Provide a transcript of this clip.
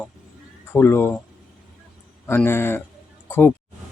ફૂલો અને ખૂબ.